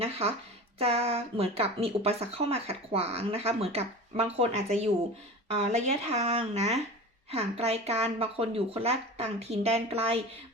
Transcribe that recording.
นะคะ จะเหมือนกับมีอุปสรรคเข้ามาขัดขวางนะคะ เหมือนกับบางคนอาจจะอยู่ระยะทางนะ ห่างไกลกันบางคนอยู่คนละต่างถิ่นแดนไกล